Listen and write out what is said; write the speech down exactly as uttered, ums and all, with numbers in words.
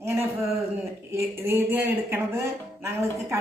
ഇങ്ങനെ വീഡിയോ എടുക്കണത് ഞങ്ങൾക്ക്.